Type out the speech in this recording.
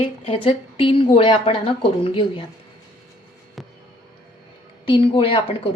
ह्याचे 3 गोळे आपण ना करून घेऊयात. 3 गोळे आपण करून.